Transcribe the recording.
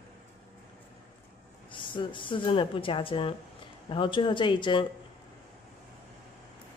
四针的不加针，然后最后这一针。